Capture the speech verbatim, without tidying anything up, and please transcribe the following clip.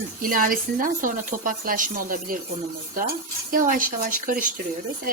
İlavesinden sonra topaklaşma olabilir unumuzda. Yavaş yavaş karıştırıyoruz.